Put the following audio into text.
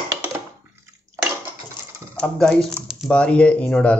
अब गाइस बारी है इनो डाल।